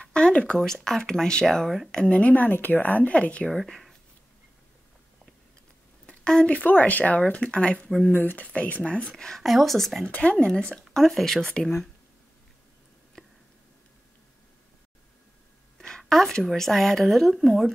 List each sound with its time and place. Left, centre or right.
0.0 s a sound: left
0.7 s speech: centre
2.0 s speech: left
3.5 s speech: centre
6.0 s a sound: centre
6.4 s speech: left
8.1 s speech: left
8.5 s speech: left
9.4 s speech: centre
10.4 s speech: centre
11.0 s speech: centre
16.0 s a sound: centre
16.4 s speech: centre